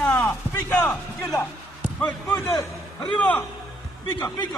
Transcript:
Pica, izquierda. Muévete, arriba. Pica, pica.